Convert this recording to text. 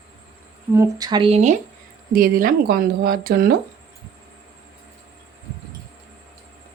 মুখ ছাড়িয়ে নিয়ে দিয়ে দিলাম গন্ধ হওয়ার জন্য।